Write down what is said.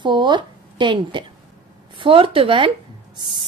4 tent. Fourth one.